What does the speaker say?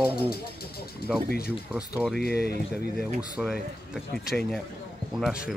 Mogu da obiđu prostorije i da vide uslove takmičenja u našoj.